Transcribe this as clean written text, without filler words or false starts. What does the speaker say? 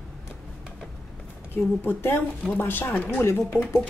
Aqui eu vou pôr até vou baixar a agulha, vou pôr um pouco.